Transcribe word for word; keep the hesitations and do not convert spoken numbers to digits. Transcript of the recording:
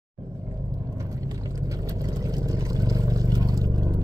(no speech)